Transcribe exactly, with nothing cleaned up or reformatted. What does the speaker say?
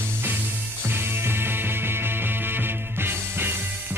(no speech)